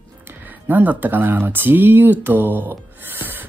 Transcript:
なんだったかな、GU と、